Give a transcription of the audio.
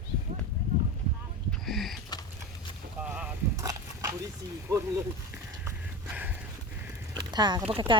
ผู้ที่สี่คนเลย ถ่าก็บ่ไกล